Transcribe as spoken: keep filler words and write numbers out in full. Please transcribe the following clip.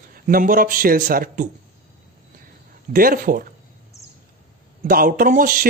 Number of shells are two. Therefore, the outermost shell.